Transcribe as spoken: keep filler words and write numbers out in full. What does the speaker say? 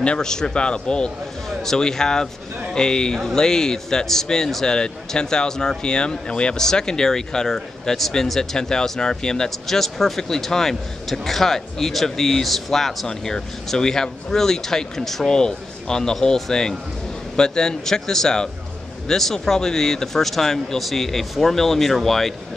Never strip out a bolt. So we have a lathe that spins at a ten thousand R P M, and we have a secondary cutter that spins at ten thousand R P M that's just perfectly timed to cut each of these flats on here. So we have really tight control on the whole thing. But then check this out. This will probably be the first time you'll see a four millimeter wide